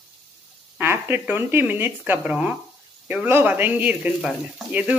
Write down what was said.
After 20 மினிட்ஸ்க்கு அப்புறம் எவ்வளோ வதங்கி இருக்குன்னு பாருங்கள். எது